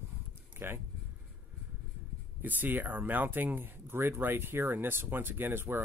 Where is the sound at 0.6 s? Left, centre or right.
Right.